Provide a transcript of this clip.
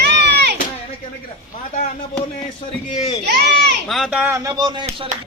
మాతా అన్నపూర్ణేశ్వరికి, మాతా అన్నపూర్ణేశ్వరికి.